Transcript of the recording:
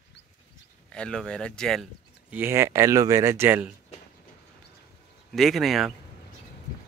Aloe vera gel, ये है aloe vera gel, देख रहे हैं आप।